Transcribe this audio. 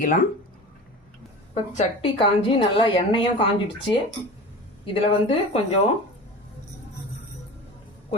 இப்போ சட்டி காஞ்சி நல்லா எண்ணெயும் காஞ்சிடுச்சு. இதில் வந்து கொஞ்சம்.